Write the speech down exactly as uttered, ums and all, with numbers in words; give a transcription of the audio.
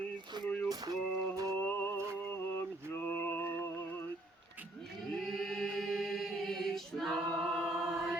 Вічную пам'ять. Вічна.